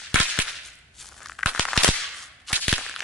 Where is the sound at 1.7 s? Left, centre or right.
Centre.